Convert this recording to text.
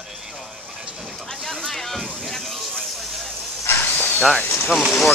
All right, it's almost 4